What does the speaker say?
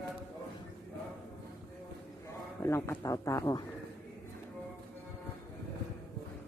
Walang katao-tao.